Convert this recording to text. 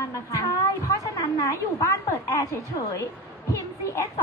นะคะ ใช่ เพราะฉะนั้นนะ อยู่บ้านเปิดแอร์เฉยๆ พิมพ์ CS